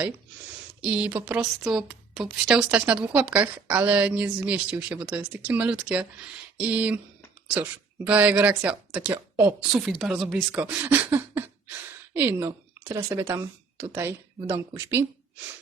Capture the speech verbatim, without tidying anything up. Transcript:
I po prostu po- chciał stać na dwóch łapkach, ale nie zmieścił się, bo to jest takie malutkie. I cóż, była jego reakcja takie: o, sufit bardzo blisko. I no, teraz sobie tam tutaj w domku śpi.